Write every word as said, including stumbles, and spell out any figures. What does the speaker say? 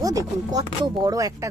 দেখুন কত বড় একটা।